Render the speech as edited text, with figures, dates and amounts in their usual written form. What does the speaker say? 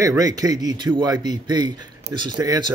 Hey, Ray, KD2YBP. This is to answer